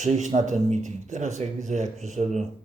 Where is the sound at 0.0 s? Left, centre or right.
Right.